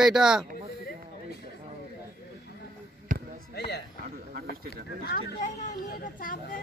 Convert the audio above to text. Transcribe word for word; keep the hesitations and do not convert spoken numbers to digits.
এটা।